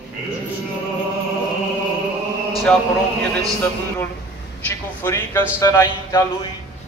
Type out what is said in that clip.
Se apropie de stăpânul și cu frică stă înaintea lui.